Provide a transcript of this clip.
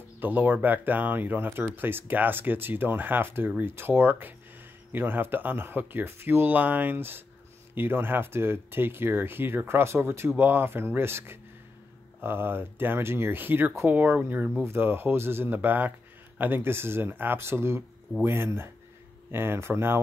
the lower back down. You don't have to replace gaskets. You don't have to retorque. You don't have to unhook your fuel lines. You don't have to take your heater crossover tube off and risk damaging your heater core when you remove the hoses in the back. I think this is an absolute win. And from now